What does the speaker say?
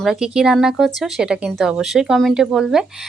তোমরা কী কী রান্না করছো সেটা কিন্তু অবশ্যই কমেন্টে বলবে।